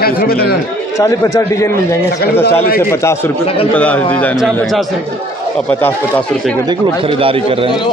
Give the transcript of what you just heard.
40-50 design मिल जाएंगे। अच्छा, 40 से 50 रुपये, 50 डिजाइन मिल जाएंगे। 50 रुपये। और 50-50 रुपये के देख लोग खरीदारी कर रहे हैं।